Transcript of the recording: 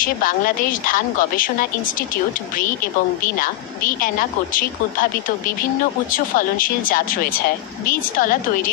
বাংলাদেশ ধান গবেষণা ইনস্টিটিউট ব্রি এবং বিনা কর্তৃক উদ্ভাবিত বিভিন্ন উচ্চ ফলনশীল জাত রয়েছে। বীজতলা তৈরির।